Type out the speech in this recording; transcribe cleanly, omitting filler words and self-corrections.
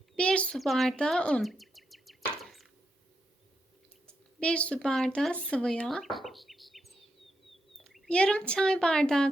1 su bardağı un, 1 su bardağı sıvı yağ, yarım çay bardağı.